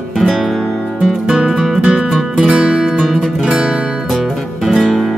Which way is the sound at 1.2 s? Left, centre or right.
Centre.